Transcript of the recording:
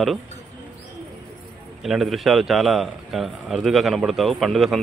ఇలాంటి దృశ్యాలు చాలా అరుదుగా కనబడతావు. పండుగ.